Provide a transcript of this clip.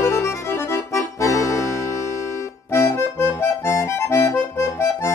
(no speech)